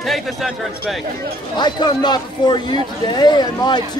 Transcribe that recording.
Take the center and speak. I come not before you today, and my two.